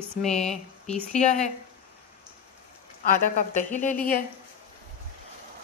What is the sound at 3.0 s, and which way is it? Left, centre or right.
Speech, left.